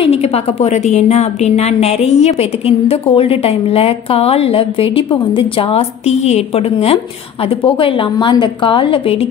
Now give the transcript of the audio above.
இன்றைக்கி பார்க்க போகிறது என்ன அப்படின்னா, நிறைய பேத்துக்கு இந்த கோல்டு டைமில் காலில் வெடிப்பு வந்து ஜாஸ்தி ஏற்படுங்க. அது போக இல்லாமல் அந்த காலில்.